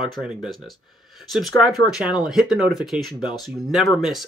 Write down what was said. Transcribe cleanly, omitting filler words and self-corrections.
Training business. Subscribe to our channel and hit the notification bell so you never miss